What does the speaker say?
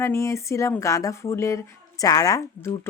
নিয়ে এসেছিলাম গাঁদা ফুলের চারা দুটো।